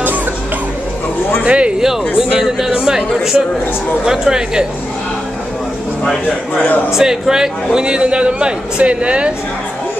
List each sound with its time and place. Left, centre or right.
1.4 s speech: right
2.1 s speech: centre
7.0 s a man's voice: centre; by 9.3 s right